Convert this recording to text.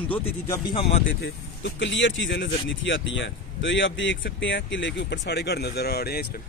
होती थी जब भी हम आते थे तो क्लियर चीज़ें नज़र नहीं थी आती हैं। तो ये आप देख सकते हैं किले के ऊपर सारे घर नज़र आ रहे हैं इस टाइम।